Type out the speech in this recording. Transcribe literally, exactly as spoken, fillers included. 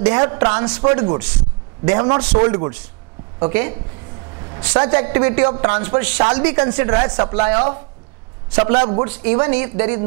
They have transferred goods, they have not sold goods. Okay, such activity of transfer shall be considered as supply of supply of goods even if there is.